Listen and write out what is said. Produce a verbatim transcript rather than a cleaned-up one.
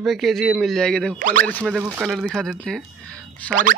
रुपये के जी ये मिल जाएगी। देखो कलर इसमें, देखो कलर दिखा देते हैं सारे।